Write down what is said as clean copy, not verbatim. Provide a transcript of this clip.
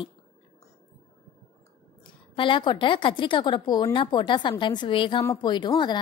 பலாக்கொட்டை கத்திரிக்காய் கூட ஒன்றா போட்டால் சம்டைம்ஸ் வேகாமல் போயிடும். அதனால்.